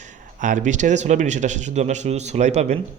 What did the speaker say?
আর 20 টাকা যে ছোলা বিড়ি, সেটা শুধু আপনার শুধু ছোলাই পাবেন।